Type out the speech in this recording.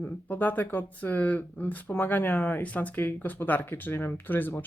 Podatek od wspomagania islandzkiej gospodarki, czy nie wiem, turyzmu.